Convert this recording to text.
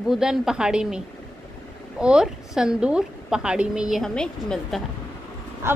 बुदन पहाड़ी में और संदूर पहाड़ी में ये हमें मिलता है। अब।